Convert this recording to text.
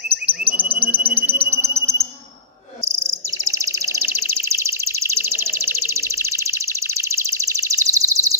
(no speech)